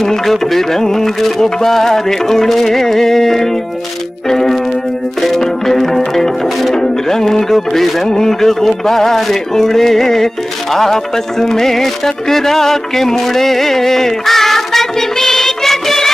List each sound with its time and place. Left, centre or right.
0.3 s music: centre